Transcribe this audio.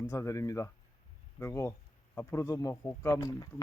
감사드립니다. 그리고 앞으로도 뭐 곶감.